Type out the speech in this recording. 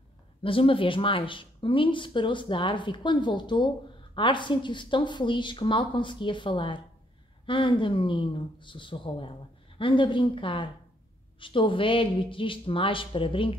Mas uma vez mais, o menino separou-se da árvore e quando voltou, a árvore sentiu-se tão feliz que mal conseguia falar. Anda, menino, sussurrou ela, anda a brincar. Estou velho e triste demais para brincar.